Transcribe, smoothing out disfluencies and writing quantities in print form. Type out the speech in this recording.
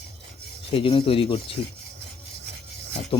সেই জন্যই তৈরি করছি। আর।